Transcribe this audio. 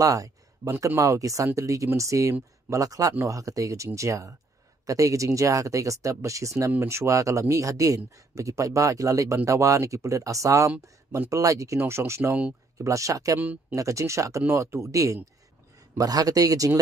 Lai ban kynmaw ïa ki san tylli ki mynsiem ba la khlad noh ha katei ka jingjia. Katei ka jingjia ha katei ka step ba shisnem mynshuwa ka la mih hadien ba ki paidbah ki la leit ban dawa na ki pulit Assam ban pyllait ïa ki nongshong shnong kiba la shah kem na ka jingshah kynnoh tuh dieng. Bad ha katei ka jingleit.